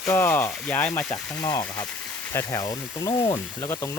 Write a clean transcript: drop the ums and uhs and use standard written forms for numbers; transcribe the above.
ก็ย้ายมาจากข้างนอกครับแถวๆตรงโน้นแล้วก็ตรง